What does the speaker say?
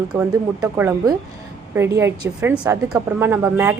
வந்து முட்டை குழம்பு ரெடி ஆயிடுச்சு ஃப்ரெண்ட்ஸ். அதுக்கப்புறமா நம்ம.